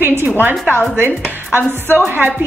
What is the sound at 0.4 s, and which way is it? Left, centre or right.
A woman's voice, right.